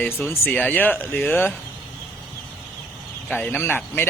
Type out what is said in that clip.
สูญเสียเยอะหรือ ไก่น้ำหนักไม่